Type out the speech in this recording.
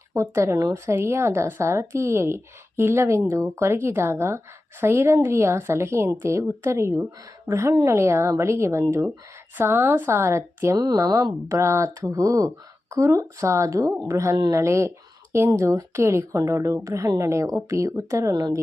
ಉತ್ತರನು ಸರಿಯಾದ ಸಾರಥಿಯಿಲ್ಲವೆಂದು ಕೊರಗಿದಾಗ ಸೈರಂಧ್ರಿಯ ಸಲಹೆಯಂತೆ ಉತ್ತರೆಯು ಬೃಹನ್ನಳೆಯ ಬಳಿಗೆ ಬಂದು ಸಾ ಸಾರಥ್ಯಂ ಮಮ ಭ್ರಾತುಃ ಕುರು ಸಾಧು ಬೃಹನ್ನಳೆ ಎಂದು ಕೇಳಿಕೊಂಡಳು. ಬೃಹನ್ನಳೆ ಒಪ್ಪಿ ಉತ್ತರನೊಂದಿಗೆ.